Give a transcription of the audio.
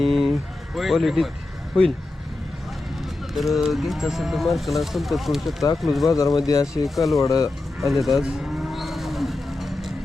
Quality होईल. तर घ्यायचं असेल तर मालकाला संपर्क करू शकता. अकलूज बाजारामध्ये असे कालवाडा आलेत आज.